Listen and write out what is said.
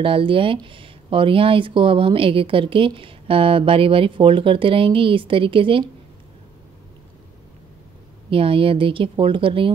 डाल दिया है। और यहाँ इसको अब हम एक एक करके बारी बारी फोल्ड करते रहेंगे इस तरीके से। यहाँ यह देखिए फोल्ड कर रही हूँ।